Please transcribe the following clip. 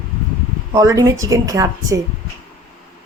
Already মেয়ে chicken খাচ্ছে।